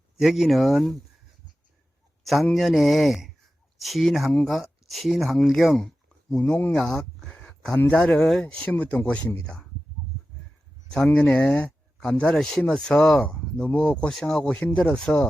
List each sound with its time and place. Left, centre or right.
0.2 s speech: centre
2.2 s speech: centre
7.3 s a sound: centre
7.9 s speech: centre
11.1 s speech: centre
12.1 s speech: centre
14.1 s speech: centre